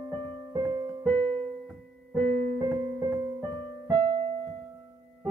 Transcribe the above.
(no speech)